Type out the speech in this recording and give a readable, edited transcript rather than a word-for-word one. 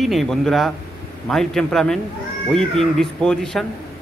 নেই বন্ধুরা। Mild temperament, weeping disposition.